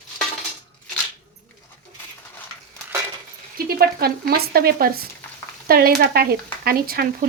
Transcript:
किती पटकन मस्त वेपर्स तळले जात आहेत आणि छान फुल.